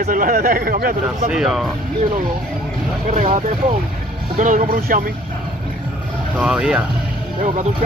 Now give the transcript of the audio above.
Celular tengo que cambiar. Sí, yo. Sí, loco. ¿Qué regalaste de phone? ¿Por qué no te compras un Xiaomi? Todavía. Te compraste un